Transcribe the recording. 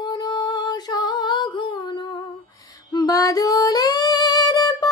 সঘন বাদলের।